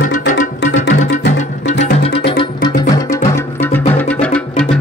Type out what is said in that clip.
(no speech)